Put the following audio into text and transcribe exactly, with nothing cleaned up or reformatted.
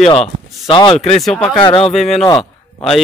Ó. Salve, cresceu pra caramba, hein, menor? Aí.